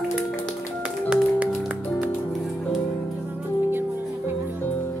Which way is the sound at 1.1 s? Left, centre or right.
Centre.